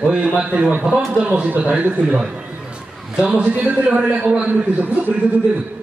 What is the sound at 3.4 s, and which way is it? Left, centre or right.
Speech, right.